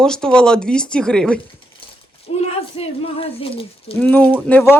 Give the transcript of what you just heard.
Коштувала 200 гривень. У нас в магазині стоїть. Ну, не.